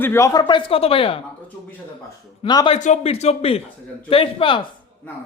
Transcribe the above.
GB. Offer price কত ভাইয়া? মাত্র 24,500। না ভাই, 24, 24। আচ্ছা, যান, 23 5। না।